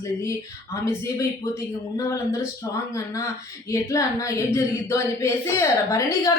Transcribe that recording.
ఇది ఆమె సేవ్ అయిపోతే ఇంక ఉన్న వాళ్ళందరూ స్ట్రాంగ్ అన్నా, ఎట్లా అన్నా, ఏం జరిగిద్దో అని చెప్పేసి భరణి గారు.